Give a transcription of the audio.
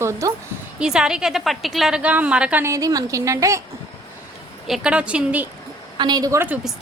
వద్దు. ఈ శారీకి అయితే పర్టికులర్గా మరక అనేది మనకి ఏంటంటే ఎక్కడ వచ్చింది అనేది కూడా చూపిస్తాను.